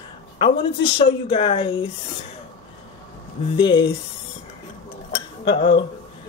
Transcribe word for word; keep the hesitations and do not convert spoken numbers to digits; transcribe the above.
I wanted to show you guys this. Uh-oh.